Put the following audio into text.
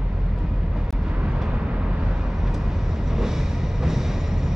(no speech)